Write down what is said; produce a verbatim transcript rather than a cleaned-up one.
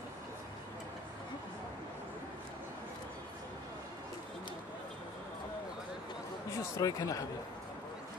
مفيش strike هنا يا حبيبي.